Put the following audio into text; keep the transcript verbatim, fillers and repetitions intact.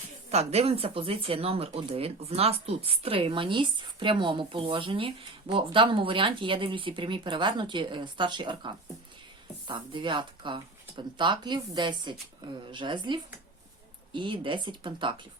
Так, дивимося позиція номер один. В нас тут стриманість в прямому положенні, бо в даному варіанті я дивлюся і прямі перевернуті, е, старший аркан. Так, дев'ятка пентаклів, десять е, жезлів і десять пентаклів.